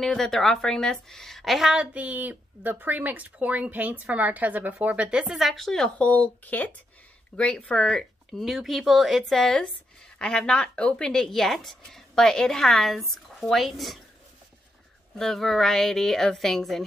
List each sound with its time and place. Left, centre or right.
0.0 s speech: centre
1.7 s a woman's voice: centre
5.3 s speech: centre
5.9 s speech: left; by 13.9 s centre
15.1 s speech: centre